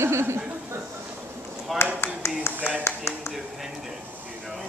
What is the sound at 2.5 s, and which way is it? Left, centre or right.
Clapping, left.